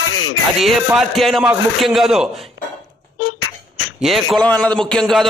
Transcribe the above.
అది ఏ పార్టీ అయినా మాకు ముఖ్యం కాదు, ఏ కులం అన్నది ముఖ్యం కాదు.